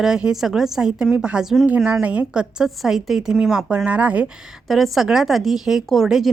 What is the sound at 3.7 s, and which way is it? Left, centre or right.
Speech, right.